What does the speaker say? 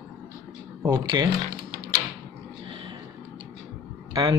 Okay, and